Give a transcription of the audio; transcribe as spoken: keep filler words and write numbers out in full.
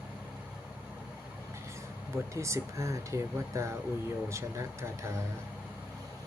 บทที่สิบห้า เทวตาอุยโยชนคาถา